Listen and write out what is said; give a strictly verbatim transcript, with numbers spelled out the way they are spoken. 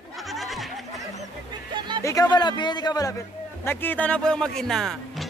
Ikaw malapit, ikaw malapit. Nagkita na po yung mag-ina.